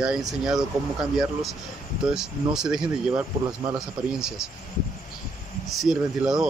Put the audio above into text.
Ya he enseñado cómo cambiarlos, entonces no se dejen de llevar por las malas apariencias. Si el ventilador